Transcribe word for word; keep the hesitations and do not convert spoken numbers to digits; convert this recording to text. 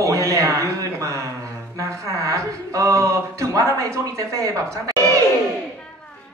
เนี่ยแหละยื่นมา นะคะ เออถึงว่าทำไมช่วงนี้เจเฟย์แบบช่างแต่ง